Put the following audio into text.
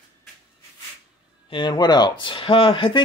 And what else? I think